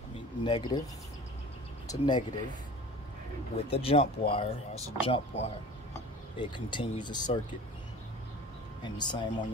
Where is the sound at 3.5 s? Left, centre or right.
Centre.